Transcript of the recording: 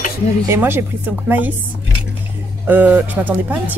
Et moi j'ai pris donc maïs. Je m'attendais pas un petit